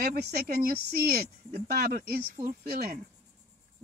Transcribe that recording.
Every second you see it, the Bible is fulfilling.